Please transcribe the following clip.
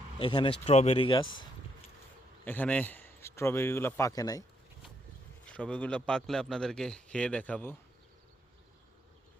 এখানে স্ট্রবেরি গাছ, এখানে স্ট্রবেরিগুলো পাকে নাই, স্ট্রবেরিগুলো পাকলে আপনাদেরকে খেয়ে দেখাবো।